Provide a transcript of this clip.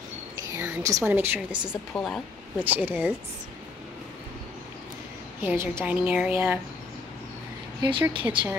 And just want to make sure this is a pullout, which it is. Here's your dining area. Here's your kitchen.